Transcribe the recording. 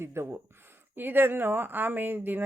ಇದನ್ನು ಆಮೆ ದಿನ.